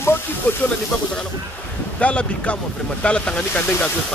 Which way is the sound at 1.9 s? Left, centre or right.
Centre.